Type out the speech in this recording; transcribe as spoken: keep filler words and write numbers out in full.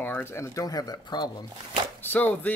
Cards, and I don't have that problem. So the